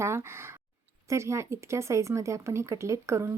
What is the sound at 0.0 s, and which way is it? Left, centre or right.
Speech, right.